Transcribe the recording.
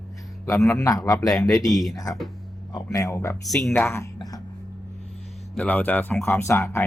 รับน้ำหนักรับแรงได้ดีนะครับ ออกแนวแบบซิ่งได้นะครับ เดี๋ยวเราจะทำความสะอาดภาย